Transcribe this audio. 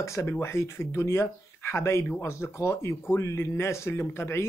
المكسب الوحيد في الدنيا. حبايبي وأصدقائي كل الناس اللي متابعين.